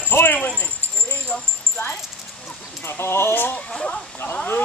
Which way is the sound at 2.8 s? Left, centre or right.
Left.